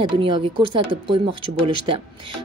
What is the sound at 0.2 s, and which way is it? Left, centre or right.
A woman's voice, centre.